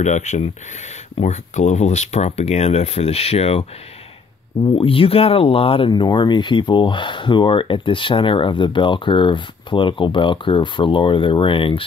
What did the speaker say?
Production, more globalist propaganda for the show. You got a lot of normie people who are at the center of the bell curve, political bell curve for Lord of the Rings.